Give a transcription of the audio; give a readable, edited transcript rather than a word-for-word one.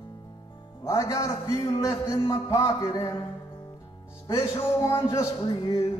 Well, I got a few left in my pocket and a special one just for you.